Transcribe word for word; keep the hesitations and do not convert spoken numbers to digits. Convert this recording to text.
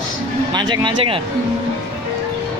Mancing-mancing ya?